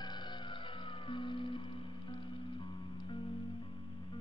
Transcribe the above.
(no speech)